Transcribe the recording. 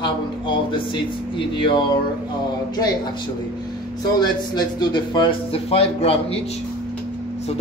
Amount of the seeds in your tray actually. So let's do the first, the 5 gram each. So.